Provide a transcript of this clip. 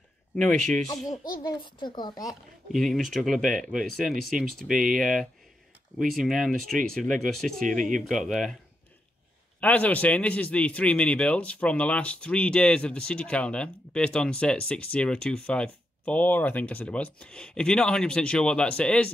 No issues. I didn't even struggle a bit. You didn't even struggle a bit. Well, it certainly seems to be wheezing round the streets of Lego City that you've got there. As I was saying, this is the three mini builds from the last 3 days of the city calendar, based on set 60254, I think I said it was. If you're not 100% sure what that set is,